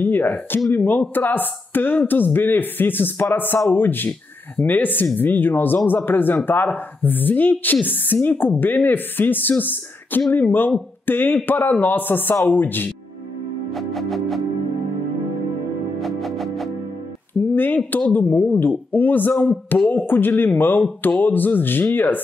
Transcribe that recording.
Que o limão traz tantos benefícios para a saúde? Nesse vídeo nós vamos apresentar 25 benefícios que o limão tem para a nossa saúde. Nem todo mundo usa um pouco de limão todos os dias.